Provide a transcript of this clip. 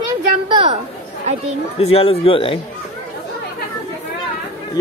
Name Jumper, I think. This guy looks good, eh?